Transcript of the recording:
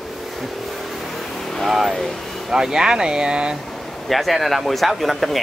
Rồi giá này. Dạ xe này là 16 triệu 500 ngàn.